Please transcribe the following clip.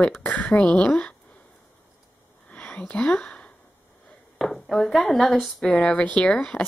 Whipped cream. There we go. And we've got another spoon over here, a